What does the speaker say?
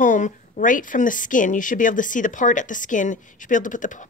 Comb right from the skin. You should be able to see the part at the skin. You should be able to put the